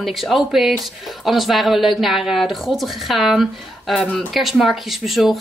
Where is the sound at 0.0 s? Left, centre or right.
Centre.